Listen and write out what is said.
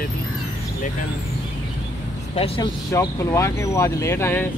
लेकिन special shop खुलवा के वो आज लेट आए हैं।